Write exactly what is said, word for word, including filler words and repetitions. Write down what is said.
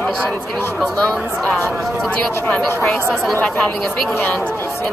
Emissions, giving people loans uh, to deal with the climate crisis, and in fact having a big hand in.